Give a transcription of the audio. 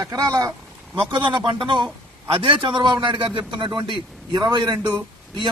ఎకరాల మొక్కజొన్న పంటను అదే చంద్రబాబు నాయుడు గారు చెప్తున్నటువంటి 22.